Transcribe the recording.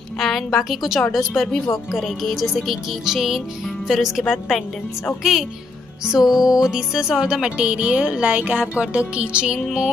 And बाकी कुछ orders पर भी वर्क करेंगे, जैसे कि की चेन, फिर उसके बाद pendants. Okay, so this is all the material. Like I have got the keychain mold.